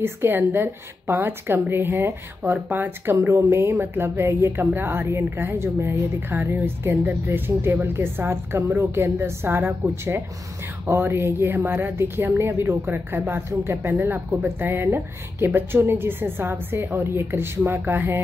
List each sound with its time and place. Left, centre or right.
0.0 s speech: right